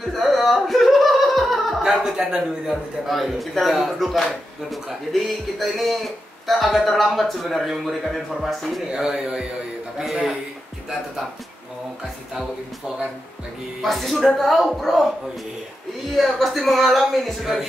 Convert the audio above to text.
Saya. Jangan bercanda dulu, jangan bercanda. Oh, iya. Kita lagi berduka nih. Berduka. Jadi kita agak terlambat sebenarnya memberikan informasi ini ya. Yo. Tapi kita tetap mau kasih tahu info kan bagi. Pasti sudah tahu, bro. Oh iya. Iya, pasti mengalami nih sebagai.